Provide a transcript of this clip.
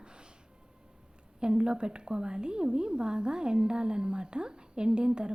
ఎండలో పెట్టుకోవాలి. ఇవి బాగా ఎండాలన్నమాట. ఎండిన తర్వాత.